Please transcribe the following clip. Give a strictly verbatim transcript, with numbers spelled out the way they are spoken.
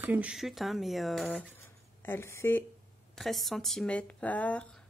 Une chute, hein, mais euh, elle fait treize centimètres par.